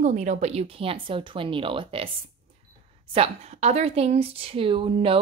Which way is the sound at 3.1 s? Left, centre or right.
Right.